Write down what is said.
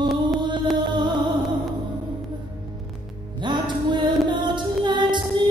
Love that will not let me.